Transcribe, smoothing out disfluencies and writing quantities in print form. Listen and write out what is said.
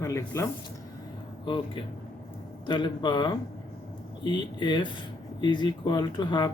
লিখলাম। ওকে, তাহলে বা EF is equal to half.